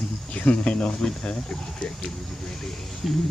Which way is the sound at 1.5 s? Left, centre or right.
Left.